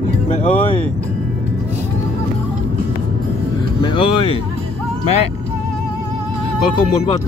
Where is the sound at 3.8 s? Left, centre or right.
Left.